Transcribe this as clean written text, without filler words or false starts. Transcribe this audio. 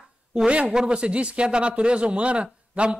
o erro quando você diz que é da natureza humana,